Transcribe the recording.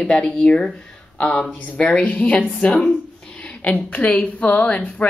About a year. He's very handsome and playful and friendly.